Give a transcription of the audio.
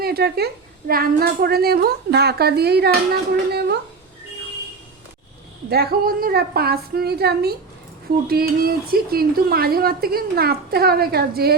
এটাকে রান্না করে নেব, ঢাকা দিয়েই রান্না করে নেব। দেখো বন্ধুরা, 5 মিনিট আমি ফুটিয়ে নিয়েছি, কিন্তু মাঝে মাঝে কিন্তু নাড়তে হবে, কারণ।